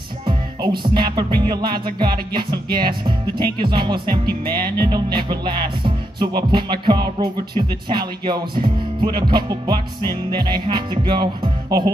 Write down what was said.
Oh snap, I realize I gotta get some gas. The tank is almost empty, man, it'll never last. So I pulled my car over to the Talios, put a couple bucks in, then I had to go. A whole